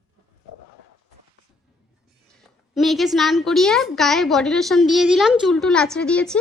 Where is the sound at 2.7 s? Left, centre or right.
Centre.